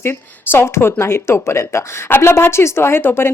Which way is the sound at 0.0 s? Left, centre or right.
Left.